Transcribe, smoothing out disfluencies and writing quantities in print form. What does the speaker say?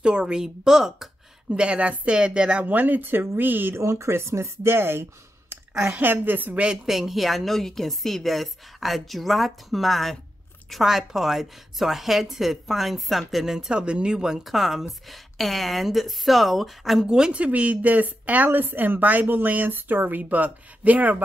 Story book that I said that I wanted to read on Christmas Day. I have this red thing here. I know you can see this. I dropped my tripod, so I had to find something until the new one comes. And so I'm going to read this Alice in Bibleland storybook. There are